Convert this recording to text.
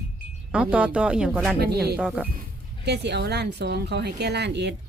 เอาต่อต่ออีหยังก็ล้านเอ็ดอีหยังต่อก็ แกสิเอาล้านสองเขาให้แกล้านเอ็ด